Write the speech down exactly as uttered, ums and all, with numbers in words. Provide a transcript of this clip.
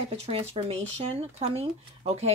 Type of transformation coming, okay?